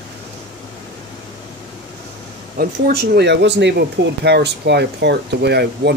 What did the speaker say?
Unfortunately, I wasn't able to pull the power supply apart the way I wanted.